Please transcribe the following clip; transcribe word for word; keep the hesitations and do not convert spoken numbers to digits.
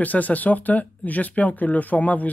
Que ça, ça sorte. J'espère que le format vous